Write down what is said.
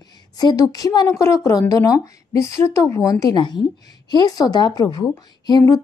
ସେ ଦୁଃଖୀମାନଙ୍କର କ୍ରନ୍ଦନ ବିସ୍ମୃତ ହୁଅନ୍ତି ନାହିଁ। ହେ ସଦାପ୍ରଭୁ, ହେ।